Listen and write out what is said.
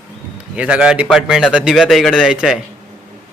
हे सगळं डिपार्टमेंट आता दिव्याताईकडे जायचं आहे.